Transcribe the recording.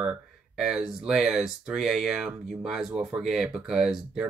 As late as 3 a.m., you might as well forget because they're